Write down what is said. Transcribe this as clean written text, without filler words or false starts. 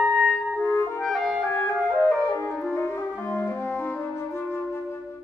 (no speech)